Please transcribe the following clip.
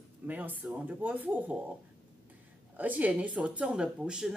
没有死亡就不会复活，而且你所种的不是。